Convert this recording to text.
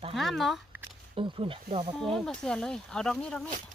งามเนาะ เออ พุ่นน่ะ ดอกบักใหญ่ โอ้ย บ่เชื่อเลย เอาดอกนี้ ดอกนี้